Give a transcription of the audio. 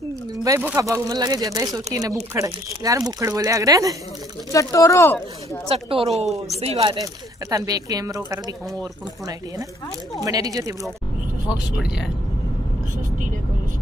भाई वो खाबा को मन लगे ज्यादा ही शौकीन है भूखड़ यार, भूखड़ बोले अगर चटोरो। चटोरो सही बात है। तन बे कैमरो कर दिखाऊं और कुण कुण है ना, बने रही जो थी ब्लॉग बॉक्स पड़ जाए। सस्ती।